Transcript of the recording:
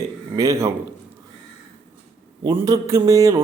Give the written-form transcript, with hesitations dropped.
மேகம் ஒன்றுக்கு மேல்.